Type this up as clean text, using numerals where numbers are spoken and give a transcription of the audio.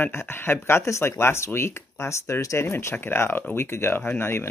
I got this like last week, last Thursday. I didn't even check it out a week ago.